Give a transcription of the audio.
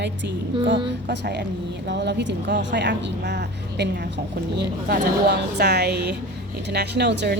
ได้จริงก็ใช้อันนี้แล้วพี่จิ๋มก็ค่อยอ้างอิงว่าเป็นงานของคนนี้ก็อาจจะดวงใจ International Journal.